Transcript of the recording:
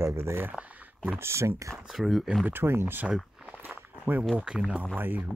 Over there, you'd sink through in between. So we're walking our way.